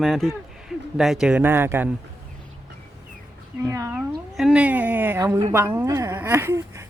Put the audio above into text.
นะที่ ได้เจอหน้ากัน ไม่เอา แน่เอามือบังอ่ะ